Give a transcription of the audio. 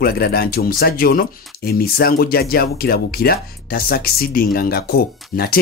Kulagira ddala nti omusajja ono emisango gyajabukirabukira tasakisidingangako nate.